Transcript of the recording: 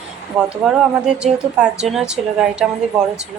গতবারও আমাদের যেহেতু পাঁচজনের ছিল, গাড়িটা আমাদের বড় ছিল।